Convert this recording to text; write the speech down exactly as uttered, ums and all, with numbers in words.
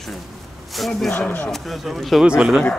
Что, вызвали, да?